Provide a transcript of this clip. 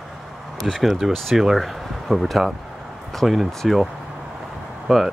I'm just gonna do a sealer over top, clean and seal. But